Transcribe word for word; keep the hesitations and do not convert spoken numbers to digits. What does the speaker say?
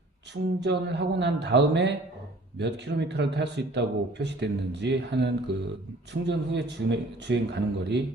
충전을 하고 난 다음에 몇 킬로미터를 탈 수 있다고 표시됐는지 하는 그 충전 후에 주행 가능 거리.